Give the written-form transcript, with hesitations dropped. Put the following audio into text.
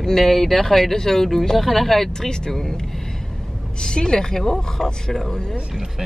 Nee, dan ga je er zo doen. Dan ga je het triest doen. Zielig, joh. Gadverdamme. Zielig.